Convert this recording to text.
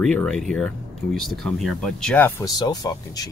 Right here. We used to come here, but Jeff was so fucking cheap.